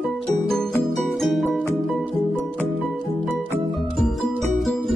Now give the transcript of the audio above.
(no speech)